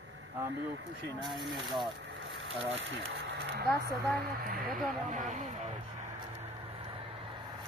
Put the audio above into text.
هم بگو کوشه نه، این مقدار خوراکی. دست درد نکنه. یه دنیا ممنون.